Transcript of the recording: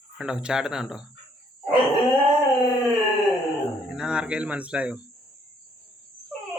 കണ്ടോ, ചാടുന്ന കണ്ടോ? എന്നാ ആർക്കെങ്കിലും മനസ്സിലായോ?